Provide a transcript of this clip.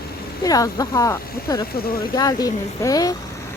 Biraz daha bu tarafa doğru geldiğinizde.